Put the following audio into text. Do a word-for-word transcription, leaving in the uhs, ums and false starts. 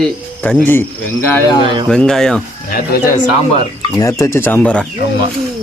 கஞ்சி, வெங்காயம், வெங்காயம், நேற்று வச்ச சாம்பார். நேற்று வச்ச சாம்பாரா? ஆமாம்.